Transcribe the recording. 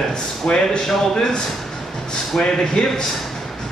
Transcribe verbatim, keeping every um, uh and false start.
Square the shoulders, square the hips.